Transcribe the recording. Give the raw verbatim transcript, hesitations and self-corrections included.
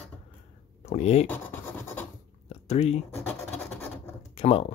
twenty-eight, a three. Come on.